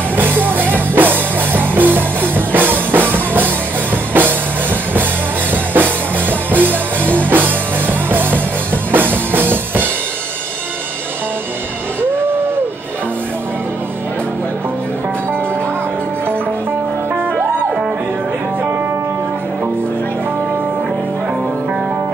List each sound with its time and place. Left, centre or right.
0.1 s music: right
5.5 s music: right